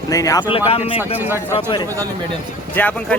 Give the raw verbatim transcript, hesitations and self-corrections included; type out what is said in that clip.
नाही नाही आपलं काम एकदम प्रॉपर आहे. मीडियम. जे आपण खाली.